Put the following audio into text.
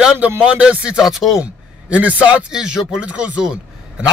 The Monday sit at home in the Southeast geopolitical zone and